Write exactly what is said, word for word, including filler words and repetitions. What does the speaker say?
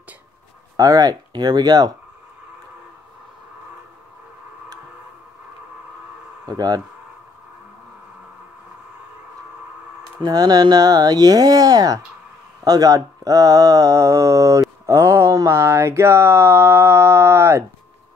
Alright, here we go. Oh god. No, no, no, yeah! Oh god. Oh, oh my god!